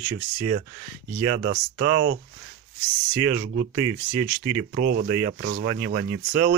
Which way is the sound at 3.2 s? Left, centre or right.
Right.